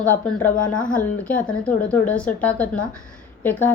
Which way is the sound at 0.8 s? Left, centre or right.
Left.